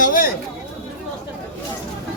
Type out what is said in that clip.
হবে।